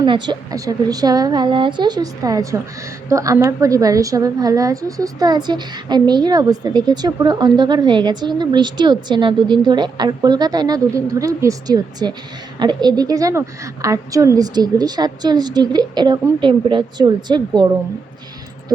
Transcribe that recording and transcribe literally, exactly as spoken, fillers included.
আছো? আশা করি সবাই ভালো আছো, সুস্থ আছো। তো আমার পরিবারের সবাই ভালো আছে, সুস্থ আছে। আর মেঘের অবস্থা দেখেছো, পুরো অন্ধকার হয়ে গেছে, কিন্তু বৃষ্টি হচ্ছে না দুদিন ধরে। আর কলকাতায় না দুদিন ধরেই বৃষ্টি হচ্ছে। আর এদিকে যেন আটচল্লিশ ডিগ্রি, সাতচল্লিশ ডিগ্রি এরকম টেম্পারেচার চলছে গরম। তো।